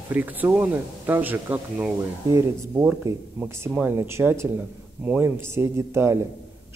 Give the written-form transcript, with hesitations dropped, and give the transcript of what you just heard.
Фрикционы так же, как новые. Перед сборкой максимально тщательно моем все детали,